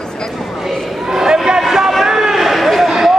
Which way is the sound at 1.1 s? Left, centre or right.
Centre.